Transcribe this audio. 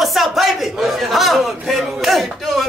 What's up, baby? What you doing, baby? What you doing?